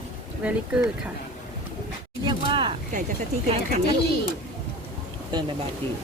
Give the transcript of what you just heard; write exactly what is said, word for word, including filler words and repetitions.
Very good ค่ะ เรียกว่า ไก่จักรจี้กินแล้วแข็งไหมลูก เติมไปบาจี